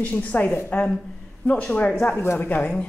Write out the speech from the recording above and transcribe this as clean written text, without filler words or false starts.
Finishing to say that not sure exactly where we're going.